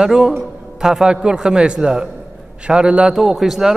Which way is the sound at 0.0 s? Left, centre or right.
Centre.